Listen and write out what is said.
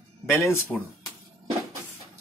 Balance food.